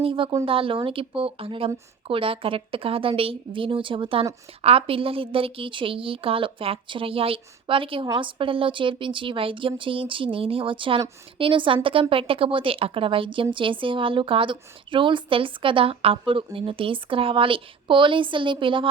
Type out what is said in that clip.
ఇవ్వకుండా లోనికి పో అనడం కూడా కరెక్ట్ కాదండి. విను చెబుతాను. ఆ పిల్లలిద్దరికీ చెయ్యి కాలు ఫ్రాక్చర్ అయ్యాయి. వారికి హాస్పిటల్లో చేర్పించి వైద్యం చేయించి నేనే వచ్చాను. నేను సంతకం పెట్టకపోతే అక్కడ వైద్యం చేసేవాళ్ళు కాదు. రూల్స్ తెలుసు కదా. అప్పుడు నిన్ను తీసుకురావాలి, పోలీసుల్ని పిలవాలి.